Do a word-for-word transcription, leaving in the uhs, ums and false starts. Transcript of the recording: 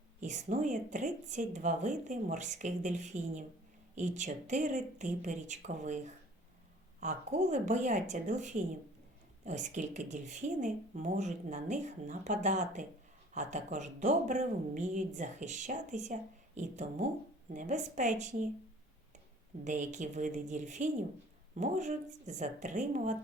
Існує тридцять два види морських дельфінів і чотири типи річкових. Акули бояться дельфінів, оскільки дельфіни можуть на них нападати, а також добре вміють захищатися і тому небезпечні. Деякі види дельфінів можуть затримувати.